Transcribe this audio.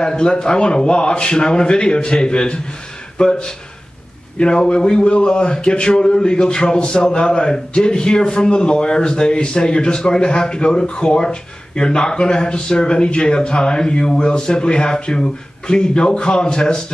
I want to watch and I want to videotape it. But, you know, we will get your legal troubles settled out. I did hear from the lawyers. They say you're just going to have to go to court. You're not going to have to serve any jail time. You will simply have to plead no contest.